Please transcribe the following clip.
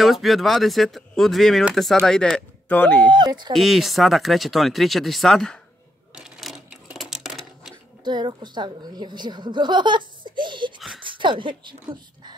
Uspio 20 u 2 minute, sada ide Toni. I sada kreće Toni, 3, 4, sad. To je Roko stavio, nije bio nos. Stavljaš usta.